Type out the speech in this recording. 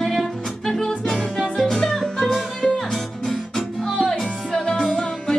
Наряд, накрылась медным тазом до половины. Ой, все до лампочки.